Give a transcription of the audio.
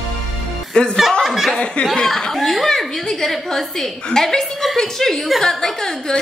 It's okay. Yeah. You are really good at posting. Every single picture you've got like a good.